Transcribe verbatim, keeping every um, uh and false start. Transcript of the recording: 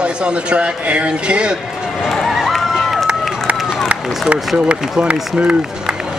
Place on the track, Aaron Kidd. The store's still looking plenty smooth.